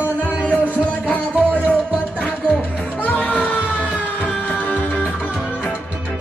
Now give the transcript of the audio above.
नायो सडका गयो बत्ताको।